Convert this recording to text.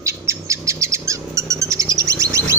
(no speech)